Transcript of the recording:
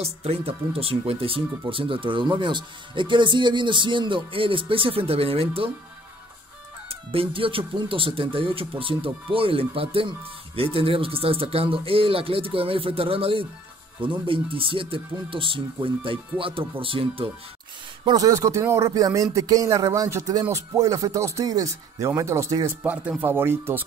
30.55% dentro de los momios. El que le sigue viene siendo el Spezia frente a Benevento, 28.78% por el empate. Y ahí tendríamos que estar destacando el Atlético de Madrid frente al Real Madrid con un 27.54%. Bueno, señores, continuamos rápidamente, que en la revancha tenemos Puebla frente a los Tigres. De momento los Tigres parten favoritos.